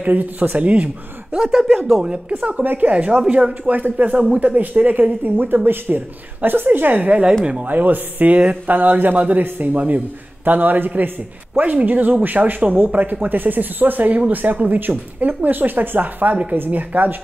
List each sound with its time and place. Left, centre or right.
0.0 s speech: right
1.4 s speech: centre
2.0 s a woman's voice: centre
2.6 s speech: right
2.9 s speech: right
7.6 s speech: right
8.7 s speech: right